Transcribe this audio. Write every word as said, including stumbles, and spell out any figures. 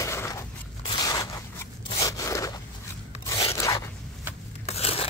(no speech)